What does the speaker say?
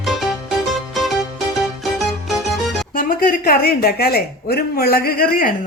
നമുക്കൊരു കറി ഉണ്ടാക്കാം അല്ലേ? ഒരു മുളക് കറിയാണ്.